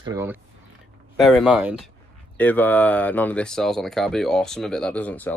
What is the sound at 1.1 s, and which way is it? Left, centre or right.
Speech, centre.